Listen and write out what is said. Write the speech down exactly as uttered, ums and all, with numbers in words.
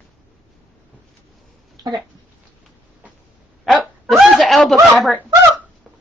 Okay. Oh, this is the Elba fabric.